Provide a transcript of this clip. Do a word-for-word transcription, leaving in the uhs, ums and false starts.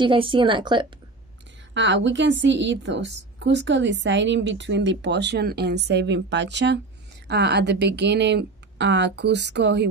Do you guys see in that clip? Uh, we can see ethos. Kuzco deciding between the potion and saving Pacha. Uh, at the beginning, uh, Kuzco, he